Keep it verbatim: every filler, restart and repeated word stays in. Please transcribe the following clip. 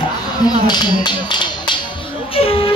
ধন্যবাদ সবাইকে।